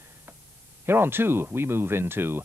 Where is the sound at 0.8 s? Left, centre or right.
Right.